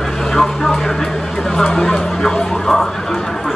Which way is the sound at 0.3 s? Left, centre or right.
Centre.